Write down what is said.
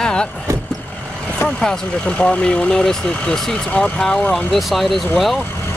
At the front passenger compartment, you will notice that the seats are power on this side as well.